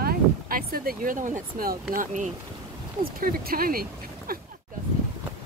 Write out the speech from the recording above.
I said that you're the one that smelled, not me. That was perfect timing.